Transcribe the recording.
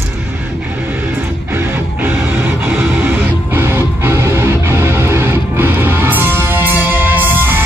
(no speech)